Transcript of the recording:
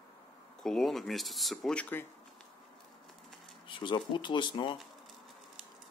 Кулон вместе с цепочкой. Все запуталось, но.